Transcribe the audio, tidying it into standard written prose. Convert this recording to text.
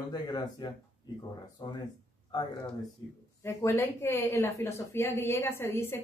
De gracia y corazones agradecidos. Recuerden que en la filosofía griega se dice